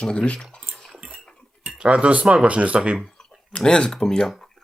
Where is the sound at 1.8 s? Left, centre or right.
Right.